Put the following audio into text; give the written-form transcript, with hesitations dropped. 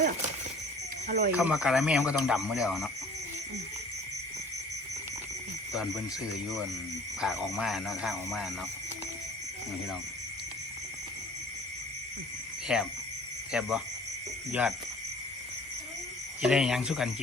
อร่อย เข้ามากะละแม่มันก็ต้องดำหมดแล้วเนาะ ตอนเพิ่นซื้ออยู่อั่นผากออกมาเนาะทางออกมาเนาะนี่พี่น้อง แซ่บแซ่บบ่ ยอด จะได้หยังสู้กันกิน